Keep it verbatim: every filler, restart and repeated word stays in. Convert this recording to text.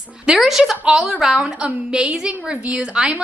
There is just all around amazing reviews. I'm